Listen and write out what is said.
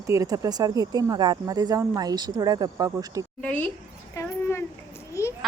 तीर्थप्रसाद घेते, मग आतमध्ये जाऊन माईशी थोड्या गप्पा गोष्टी. मंडळी. तर मंडळी.